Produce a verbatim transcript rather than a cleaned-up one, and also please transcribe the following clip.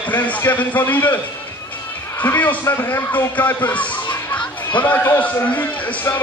Prins Kevin van Uden. De Wiels met Remco Kuipers. Vanuit Os, Luc staat.